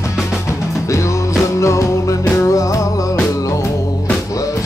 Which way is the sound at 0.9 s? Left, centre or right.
Left.